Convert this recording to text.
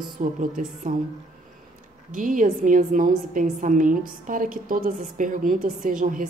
Sua proteção. Guie as minhas mãos e pensamentos para que todas as perguntas sejam